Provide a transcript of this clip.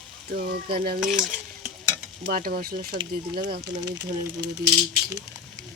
তো এখানে আমি বাটা মশলা সব দিয়ে দিলাম। এখন আমি ধনের গুঁড়ো দিয়ে দিচ্ছি।